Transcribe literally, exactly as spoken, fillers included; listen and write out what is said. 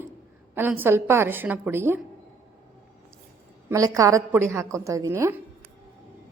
ಆಮೇಲೆ ಒಂದು ಸ್ವಲ್ಪ ಅರಿಶಿಣ ಪುಡಿ, ಆಮೇಲೆ ಖಾರದ ಪುಡಿ ಹಾಕ್ಕೊತಾ ಇದ್ದೀನಿ.